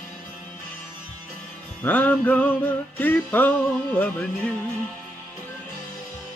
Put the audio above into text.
I'm gonna keep on loving you.